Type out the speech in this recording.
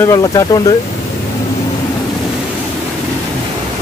വെള്ളച്ചാട്ടമുണ്ട്.